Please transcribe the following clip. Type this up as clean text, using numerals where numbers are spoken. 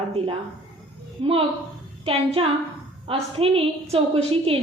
दिला. मग त्यांच्या आस्थेने चौकशी केली.